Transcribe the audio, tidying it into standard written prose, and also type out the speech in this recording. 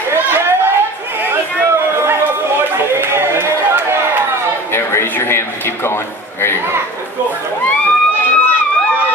Yeah, raise your hand and keep going. There you go.